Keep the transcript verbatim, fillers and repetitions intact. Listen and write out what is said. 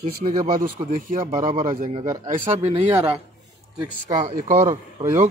खींचने के बाद उसको देखिए आप बराबर आ जाएंगे। अगर ऐसा भी नहीं आ रहा तो इसका एक और प्रयोग।